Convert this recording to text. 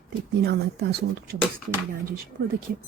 Tekniğini anladıktan sonra oldukça basit ve eğlenceli. Buradaki